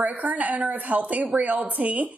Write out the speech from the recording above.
Broker and owner of Healthy Realty.